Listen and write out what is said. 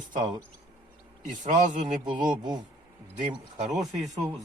Став. І сразу не було, був дим хороший йшов.